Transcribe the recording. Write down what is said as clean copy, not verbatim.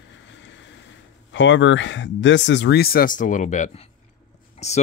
However, this is recessed a little bit. So